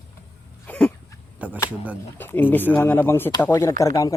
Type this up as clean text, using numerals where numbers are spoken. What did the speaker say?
Taga syudad. Imbis nga nabangsit ako, nagkargam ka.